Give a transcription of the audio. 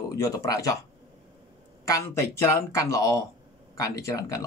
យកទៅប្រើចោះកាន់តែច្រើនកាន់ល្អកាន់តែច្រើនកាន់។